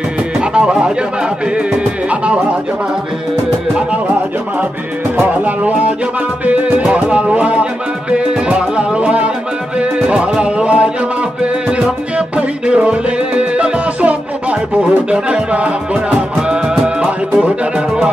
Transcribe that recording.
Ana waa jamaa bi, ana waa jamaa bi, ana waa jamaa bi, xoolal waa jamaa bi, xoolal waa jamaa bi, xoolal waa jamaa bi, xoolal waa jamaa bi, ñoom ñëppay niroole. Dama sopp baay bu demee maam bu naama baay bu demee.